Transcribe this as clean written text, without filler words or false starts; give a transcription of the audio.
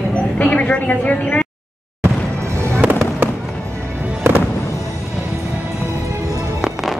Thank you for joining us here at the Internet.